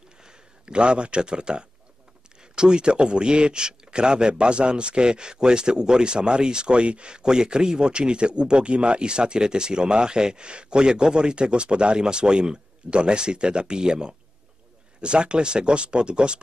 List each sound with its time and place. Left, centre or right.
0.2 s speech: right